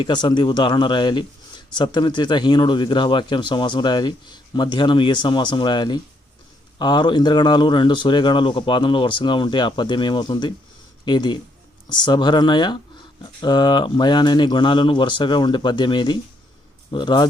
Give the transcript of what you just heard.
సంధి ఉదాహరణ రాయాలి. సప్తమి చేత హీనుడు విగ్రహవాక్యం సమాసం రాయాలి. మధ్యాహ్నం ఏ సమాసం రాయాలి. 6 ఇంద్రగణాలు 2 సూర్యగణాలు ఒక పాదంలో వరుసగా ఉంటే ఆ పద్యం ఏమవుతుంది? ఏది? సభరణయ మయాననే గుణాలను వరుసగా ఉండే పద్యం ఏది? రాజు.